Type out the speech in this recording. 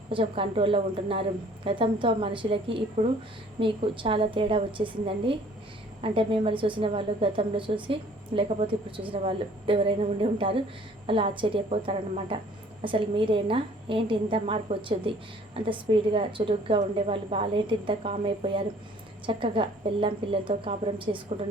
కొంచెం కంట్రోల్లో ఉంటున్నారు. గతంతో మనుషులకి ఇప్పుడు మీకు చాలా తేడా వచ్చేసిందండి. అంటే మిమ్మల్ని చూసిన వాళ్ళు గతంలో చూసి, లేకపోతే ఇప్పుడు చూసిన వాళ్ళు ఎవరైనా ఉండి ఉంటారు, వాళ్ళు ఆశ్చర్యపోతారనమాట. అసలు మీరేనా, ఏంటి ఇంత మార్పు వచ్చింది, అంత స్పీడ్గా చురుగ్గా ఉండే వాళ్ళు బాలేంటి ఇంత కామ్ అయిపోయారు, చక్కగా పెళ్ళాం పిల్లలతో కాపురం చేసుకుంటున్నారు.